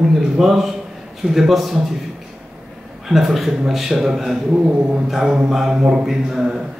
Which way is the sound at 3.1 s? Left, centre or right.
Centre.